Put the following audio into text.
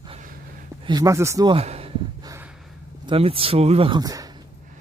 Ich mache das nur, damit es so rüberkommt.